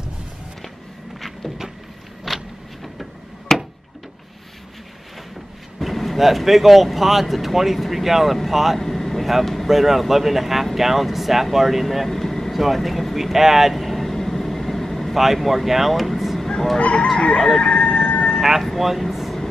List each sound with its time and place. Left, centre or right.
2.2 s a sound: centre
5.8 s speech: centre
8.7 s vehicle: centre
9.7 s speech: centre
11.5 s vehicle: centre
15.1 s speech: centre
16.4 s fowl: centre
16.7 s fowl: left
17.6 s emergency vehicle: left
18.6 s air conditioning: centre